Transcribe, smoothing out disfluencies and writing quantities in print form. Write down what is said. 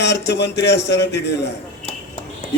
अर्थमंत्री असताना दिलेला आहे.